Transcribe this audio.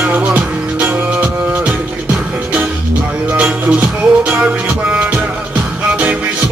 I like to smoke marijuana. I mean we.